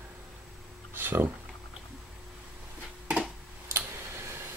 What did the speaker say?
So.